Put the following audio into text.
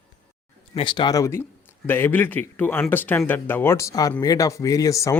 Next ఆరవది, the ability to understand that the words are made of various sound.